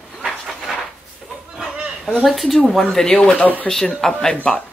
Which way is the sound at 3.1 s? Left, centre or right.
Left.